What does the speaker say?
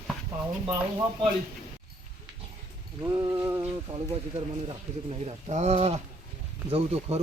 પાવડું બાવડું હા પડી. હવે કાળુબા શિખર મને રાખે છે કે નહીં રાખતા? જવું તો ખરું.